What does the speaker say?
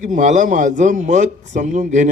की मला माझं मत समजून घेण्या.